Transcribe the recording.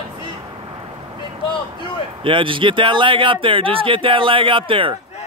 Yeah, just get that leg up there. Just get that leg up there.